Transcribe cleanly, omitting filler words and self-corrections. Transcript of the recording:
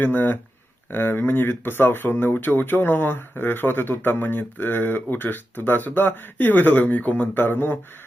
Він мені відписав, що не учи ученого, що ти тут там мені учиш туди-сюди, і видалив мій коментар. Ну,